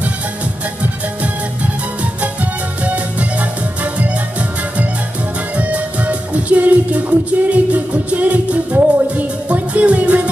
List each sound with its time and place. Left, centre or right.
2.8 s music: right